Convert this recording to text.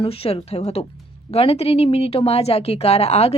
શરૂ થયું હતું. ગણતરીની મિનિટોમાં જ આખી કાર આગ.